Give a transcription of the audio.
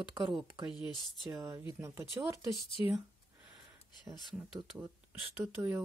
Вот коробка есть, видно потертости. Сейчас мы тут вот что-то я.